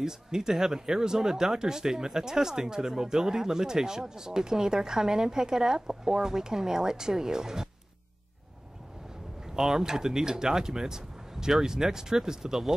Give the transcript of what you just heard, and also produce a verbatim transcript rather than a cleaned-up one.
Need to have an Arizona doctor statement attesting to their mobility limitations. You can either come in and pick it up, or we can mail it to you. Armed with the needed documents, Jerry's next trip is to the local